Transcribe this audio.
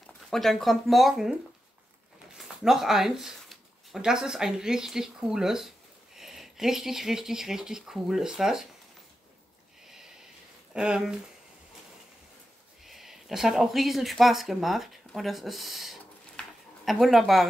Und dann kommt morgen noch eins. Und das ist ein richtig cooles. Richtig, richtig, richtig cool ist das. Das hat auch riesen Spaß gemacht. Und das ist ein wunderbares.